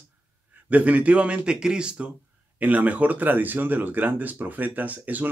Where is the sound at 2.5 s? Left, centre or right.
Right.